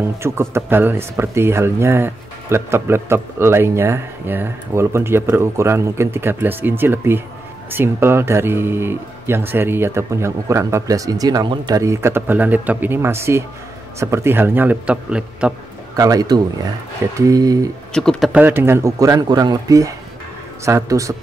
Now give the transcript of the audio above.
Cukup tebal seperti halnya laptop-laptop lainnya ya, walaupun dia berukuran mungkin 13 inci lebih simple dari yang seri ataupun yang ukuran 14 inci, namun dari ketebalan laptop ini masih seperti halnya laptop-laptop kala itu ya. Jadi cukup tebal dengan ukuran kurang lebih 1,5